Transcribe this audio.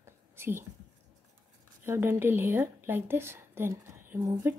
See, you have done till here like this, then remove it.